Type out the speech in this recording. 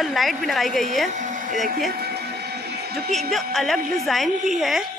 Light भी लगाई गई है, ये देखिए, जो कि एकदम अलग डिज़ाइन की है।